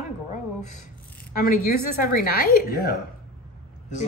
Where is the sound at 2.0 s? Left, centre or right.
Left.